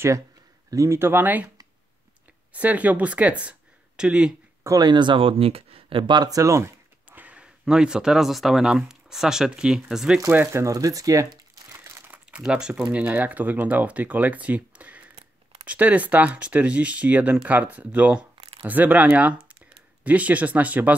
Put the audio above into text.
Limitowanej. Sergio Busquets, czyli kolejny zawodnik Barcelony. No i co? Teraz zostały nam saszetki zwykłe, te nordyckie. Dla przypomnienia, jak to wyglądało w tej kolekcji. 441 kart do zebrania. 216